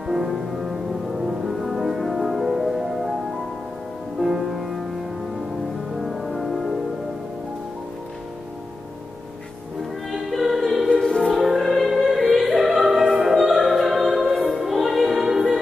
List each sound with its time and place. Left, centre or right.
0.0 s music: centre
4.2 s music: centre
5.9 s music: centre
10.1 s music: centre
10.9 s music: centre
11.3 s music: centre